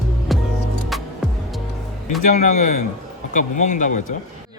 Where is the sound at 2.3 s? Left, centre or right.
Left.